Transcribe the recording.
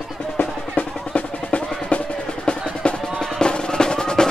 (no speech)